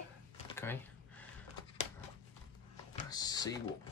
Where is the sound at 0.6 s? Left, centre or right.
Centre.